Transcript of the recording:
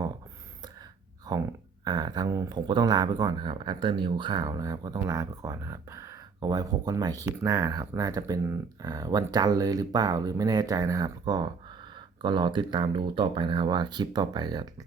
ของ ทางผมก็ต้องลาไปก่อนนะครับ After New ข่าวนะครับ ก็ต้องลาไปก่อนนะครับ เอาไว้พบกันใหม่คลิปหน้าครับ น่าจะเป็นวันจันทร์เลยหรือเปล่าหรือไม่แน่ใจนะครับ ก็รอติดตามดูต่อไปนะครับ ว่าคลิปต่อไปจะ